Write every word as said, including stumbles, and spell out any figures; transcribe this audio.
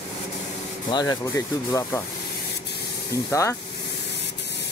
Lá já coloquei tudo lá pra pintar.